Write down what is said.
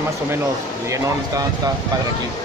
Más o menos llenón, está padre aquí.